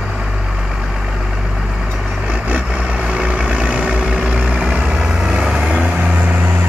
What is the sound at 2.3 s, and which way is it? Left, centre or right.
Vehicle, centre.